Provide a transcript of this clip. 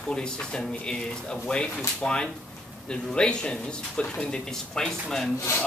Pulley system is a way to find the relations between the displacement.